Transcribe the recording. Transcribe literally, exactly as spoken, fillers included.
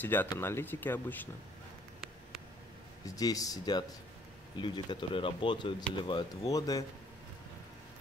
Сидят аналитики обычно. Здесь сидят люди, которые работают, заливают воды.